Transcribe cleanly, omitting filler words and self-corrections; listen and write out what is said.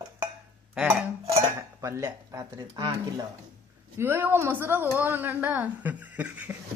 ಪಲ್ಯ ರಾತ್ರಿ ಹಾಕಿಲ್ಲ. ಅಯ್ಯೋ, ಮೊಸರದು ನನ್ ಗಂಡ.